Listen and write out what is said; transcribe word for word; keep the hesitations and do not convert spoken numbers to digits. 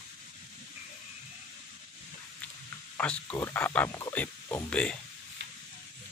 Askur Alam Goib Ombe.